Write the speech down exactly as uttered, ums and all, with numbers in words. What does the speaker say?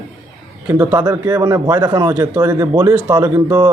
কিন্তু তাদেরকে মানে ভয় দেখানো হয়েছে, তোরা যদি বলিস তাহলে কিন্তু।